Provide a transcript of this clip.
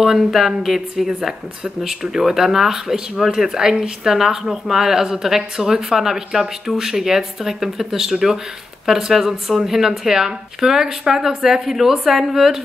Und dann geht's, wie gesagt, ins Fitnessstudio. Danach, ich wollte jetzt eigentlich danach nochmal, also direkt zurückfahren, aber ich glaube, ich dusche jetzt direkt im Fitnessstudio, weil das wäre sonst so ein Hin und Her. Ich bin mal gespannt, ob sehr viel los sein wird,